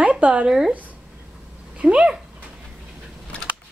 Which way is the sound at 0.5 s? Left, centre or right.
Centre.